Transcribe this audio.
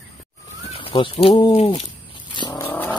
Bosku.